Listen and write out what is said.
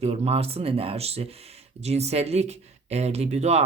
Mars'ın enerjisi, cinsellik, libido.